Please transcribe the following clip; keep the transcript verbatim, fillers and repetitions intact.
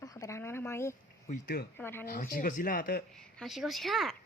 เอาไปทางนั้นทำไม อุ้ยเตอร์ ทำไมทางนี้ หางชินก็อดซิลล่าเตอร์ ทางชิโกชิล่า